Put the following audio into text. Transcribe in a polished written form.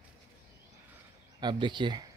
आप देखिए।